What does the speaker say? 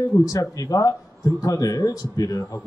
굴착기가 등판을 준비를 하고.